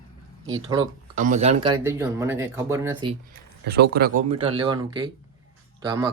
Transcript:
એ થોડોક આમાં જાણકારી દેજો ને, મને કંઈ ખબર નથી. છોકરા કોમ્પ્યુટર લેવાનું કહે તો આમાં.